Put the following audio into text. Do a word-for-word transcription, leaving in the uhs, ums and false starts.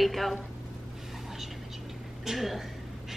We go. I watch too much YouTube. Ugh.